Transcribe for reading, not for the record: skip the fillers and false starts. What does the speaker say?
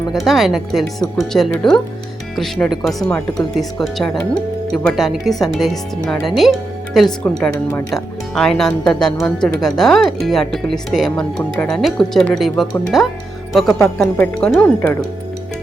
కదా, ఆయనకు తెలుసు కుచేలుడు కృష్ణుడి కోసం అటుకులు తీసుకొచ్చాడని, ఇవ్వటానికి సందేహిస్తున్నాడని తెలుసుకుంటాడనమాట. ఆయన అంత ధనవంతుడు కదా, ఈ అటుకులు ఇస్తే ఏమనుకుంటాడని కుచేలుడు ఇవ్వకుండా ఒక పక్కన పెట్టుకొని ఉంటాడు.